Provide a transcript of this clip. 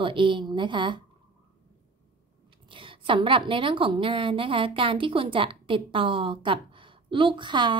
ตัวเองนะคะ สำหรับในเรื่องของงานนะคะ การที่คุณจะติดต่อกับลูกค้า